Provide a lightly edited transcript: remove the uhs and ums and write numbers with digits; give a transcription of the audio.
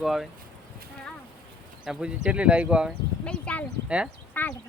આવે? હા. પૂજી, કેટલી લાઈકો આવે? બે ચાલો. હે? ચાલો.